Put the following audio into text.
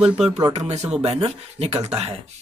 पर प्लॉटर में से वो बैनर निकलता है।